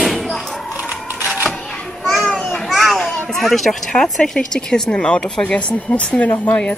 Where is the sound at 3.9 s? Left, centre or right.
Centre; by 6.8 s left.